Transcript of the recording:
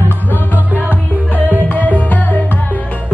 Lombok rawit pedes.